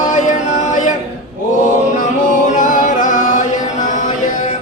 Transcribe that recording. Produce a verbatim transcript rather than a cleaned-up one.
நாராயணாய. ஓம் நமோ நாராயணாய.